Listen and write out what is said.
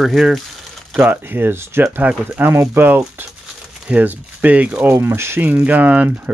Here, got his jetpack with ammo belt, his big old machine gun.